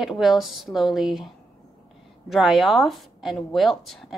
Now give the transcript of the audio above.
It will slowly dry off and wilt.